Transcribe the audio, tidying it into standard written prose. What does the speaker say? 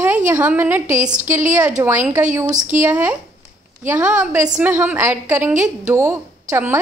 है। यहाँ मैंने टेस्ट के लिए अजवाइन का यूज़ किया है। यहाँ अब इसमें हम ऐड करेंगे 2 चम्मच।